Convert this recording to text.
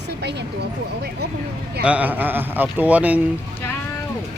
ซื้อไปเห็นตั๋ว ผัวเอาไว้ โอ้ มึงอยาก เอาตั๋วนึ่ง เจ้า